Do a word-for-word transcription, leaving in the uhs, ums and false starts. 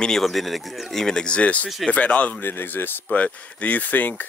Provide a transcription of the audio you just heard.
Many of them didn't ex- even exist. In fact, all of them didn't exist. But do you think